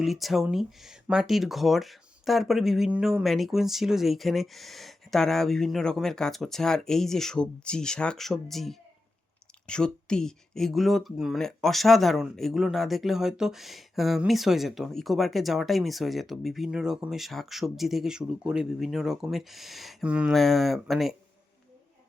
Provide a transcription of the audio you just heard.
ছাউনি, মাটির ঘর, তারপরে বিভিন্ন ম্যানিকুইন্স ছিল যেইখানে তারা বিভিন্ন রকমের কাজ করছে। আর এই যে সবজি, শাক সবজি, সত্যি এগুলো মানে অসাধারণ। এগুলো না দেখলে হয়তো মিস হয়ে যেত, ইকো পার্কে যাওয়াটাই মিস হয়ে যেত। বিভিন্ন রকমের শাক সবজি থেকে শুরু করে বিভিন্ন রকমের মানে।